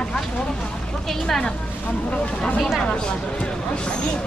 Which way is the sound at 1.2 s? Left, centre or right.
Centre.